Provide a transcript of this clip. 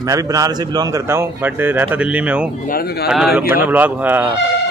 मैं भी बनारस से बिलोंग करता हूँ, बट रहता दिल्ली में हूँ। बट मैं ब्लॉग।